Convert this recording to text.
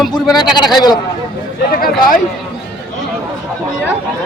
পূর্বে না টাকাটা খাই বলো। ভাই।